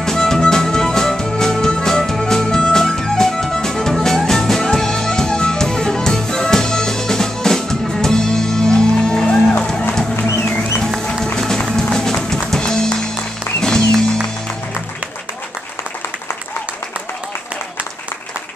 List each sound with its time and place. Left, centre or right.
0.0 s music: centre
11.3 s music: centre